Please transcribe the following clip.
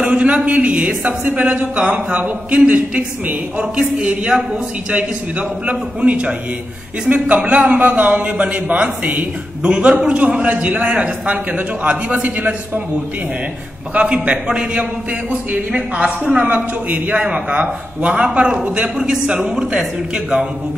परियोजना के लिए सबसे पहला जो काम था वो किन डिस्ट्रिक्ट्स में और किस एरिया को सिंचाई की सुविधा उपलब्ध होनी चाहिए। इसमें कमला अंबा गांव में बने बांध से डूंगरपुर जो हमारा जिला है राजस्थान के अंदर, जो आदिवासी जिला जिसको हम बोलते हैं, काफी बैकवर्ड एरिया बोलते हैं, उस एरिया में आसपुर नामक जो एरिया है वहां का, वहां पर और उदयपुर की सलूम्बर तहसील के गांव को